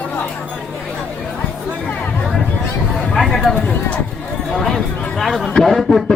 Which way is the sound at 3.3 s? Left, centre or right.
Centre.